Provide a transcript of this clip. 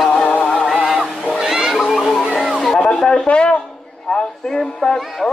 Pabantay po ang Team.